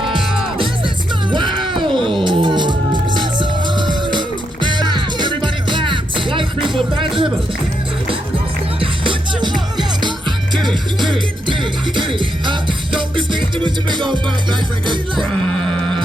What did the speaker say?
Wow! Everybody clap. White people, find rhythm. Get it, get it, get it, get it. Up. Don't be stingy with your big old butt backbreaker.